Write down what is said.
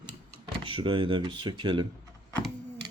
Şurayı da bir sökelim.